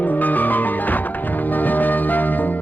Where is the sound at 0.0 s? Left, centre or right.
Left.